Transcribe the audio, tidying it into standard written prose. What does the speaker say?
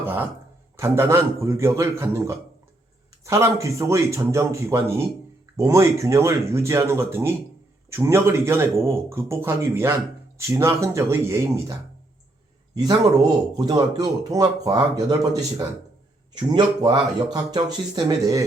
단단한 골격을 갖는 것, 사람 귀 속의 전정기관이 몸의 균형을 유지하는 것 등이 중력을 이겨내고 극복하기 위한 진화 흔적의 예입니다. 이상으로 고등학교 통합과학 8번째 시간 중력과 역학적 시스템에 대해